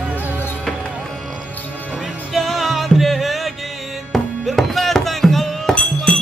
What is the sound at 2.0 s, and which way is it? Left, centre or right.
Music, centre.